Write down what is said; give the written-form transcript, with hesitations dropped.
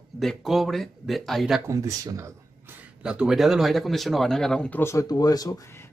De cobre de aire acondicionado. La tubería de los aire acondicionados, van a agarrar un trozo de tubo de eso.